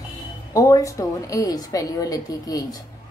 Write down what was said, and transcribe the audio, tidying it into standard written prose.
Old Stone Age, Paleolithic Age.